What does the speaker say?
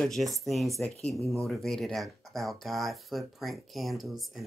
Are just things that keep me motivated about God, footprint candles, and